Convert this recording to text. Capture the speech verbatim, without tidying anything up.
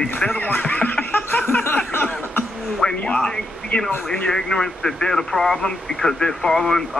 They're the ones you know, when you Wow. think, you know, in your ignorance that they're the problem because they're following.